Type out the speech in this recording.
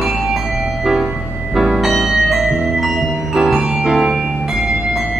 (no speech)